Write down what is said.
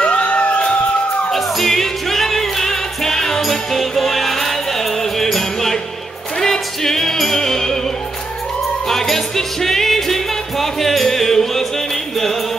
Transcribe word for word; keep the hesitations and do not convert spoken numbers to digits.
I see you driving around town with the boy I love, and I'm like, forget you. I guess the change in my pocket wasn't enough.